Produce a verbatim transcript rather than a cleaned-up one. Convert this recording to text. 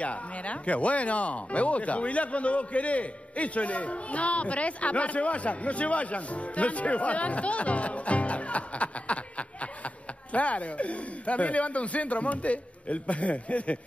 Mira. ¡Qué bueno! Me gusta. Te jubilás cuando vos querés. Eso le... No, pero es aparte. No se vayan, no se vayan. No se vayan. Se van todos. Claro. También levanta un centro, Monte. El...